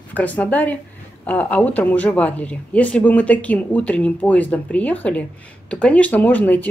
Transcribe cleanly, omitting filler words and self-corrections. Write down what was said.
В Краснодаре, а утром уже в Адлере. Если бы мы таким утренним поездом приехали, то, конечно, можно найти.